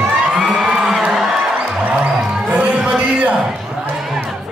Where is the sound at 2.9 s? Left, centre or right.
Right.